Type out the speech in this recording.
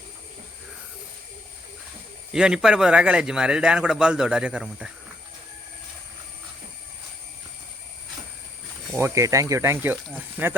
ಅಯ್ಯೋ ನಿಪ್ಪರೆ ಬೋದ ರಗಳೆಜ್ಜಿ ಮಾರೆ ಡ್ಯಾನ್ ಕೂಡ ಬಲ್ದೋಡು ಅಜಕರ ಮುಟ್ಟ. Okay, thank you, thank you.